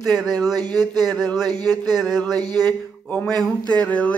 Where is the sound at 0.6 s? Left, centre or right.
Right.